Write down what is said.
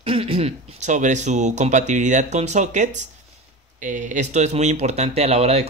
Sobre su compatibilidad con sockets. Esto es muy importante a la hora de